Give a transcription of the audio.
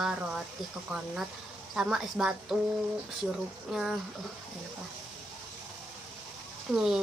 Roti coconut sama es batu sirupnya, enak lah. Ini.